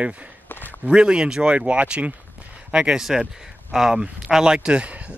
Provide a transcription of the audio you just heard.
I've really enjoyed watching. Like I said, I like to